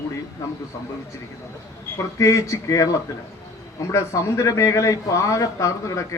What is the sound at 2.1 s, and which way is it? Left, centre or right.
Speech, left.